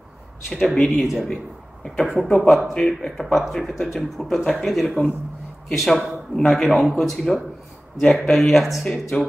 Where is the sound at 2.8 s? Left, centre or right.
Centre.